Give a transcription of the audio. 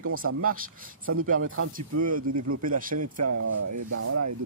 Comment ça marche. Ça nous permettra un petit peu de développer la chaîne et de faire, et ben voilà, et de